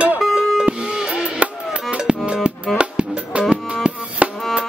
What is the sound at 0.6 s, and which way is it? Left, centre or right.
Music, centre.